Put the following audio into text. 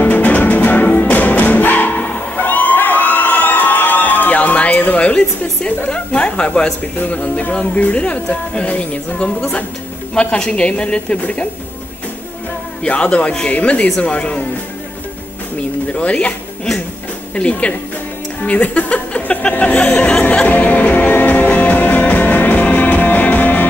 Ja, nei, det var jo litt spesielt, da. Jeg har jo bare spilt i sånne underground-buler, jeg, vet du. Det er ingen som kommer på konsert. Var kanskje gøy med litt publikum? Ja, det var gøy med de som var sånn mindreårige. Jeg liker det. Mine.